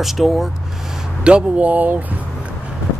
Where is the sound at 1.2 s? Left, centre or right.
Centre.